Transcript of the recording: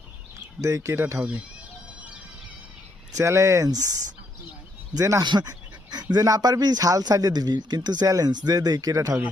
দেখ কেটা ঠগে। চ্যালেঞ্জ, যে না পারবি হাল ছাড়িয়ে দিবি, কিন্তু চ্যালেঞ্জ দে, দেখ কেটা ঠগে।